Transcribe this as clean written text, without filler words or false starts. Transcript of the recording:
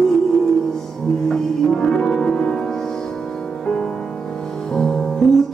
Που